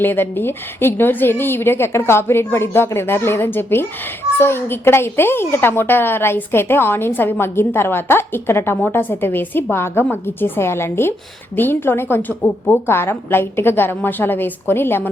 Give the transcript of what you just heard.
లేదండి, ఇగ్నోర్ చేయండి. ఈ వీడియోకి ఎక్కడ కాపీ రేట్ పడిద్దో అక్కడ వినట్లేదని చెప్పి. సో ఇంక ఇక్కడ అయితే ఇంకా టమోటా రైస్కి అయితే ఆనియన్స్ అవి మగ్గిన తర్వాత ఇక్కడ టమోటాస్ అయితే వేసి బాగా మగ్గిచ్చేసేయాలండి. దీంట్లోనే కొంచెం ఉప్పు, కారం, లైట్గా గరం మసాలా వేసుకొని లెమన్.